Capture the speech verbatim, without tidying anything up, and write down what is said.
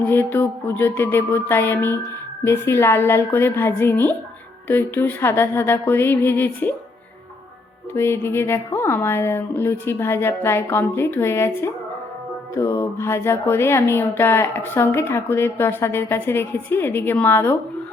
যেহেতু পুজোতে দেবো তাই আমি বেশি লাল লাল করে ভাজিনি, তো একটু সাদা সাদা করেই ভেজেছি। তো এদিকে দেখো আমার লুচি ভাজা প্রায় কমপ্লিট হয়ে গেছে। তো ভাজা করে আমি ওটা একসঙ্গে ঠাকুরের প্রসাদের কাছে রেখেছি। এদিকে মারও।